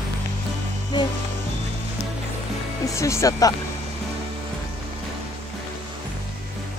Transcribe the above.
ね、一周しちゃった。